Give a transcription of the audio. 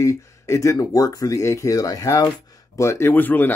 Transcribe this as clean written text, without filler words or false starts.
It didn't work for the AK that I have, but it was really nice.